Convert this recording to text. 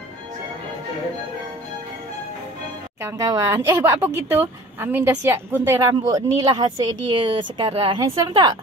Kawan-kawan, buat apa gitu? Amin dah siap gunting rambut. Ni lah hasil dia sekarang. Handsome tak?